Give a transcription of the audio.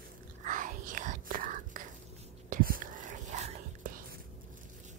Are you drunk to reality?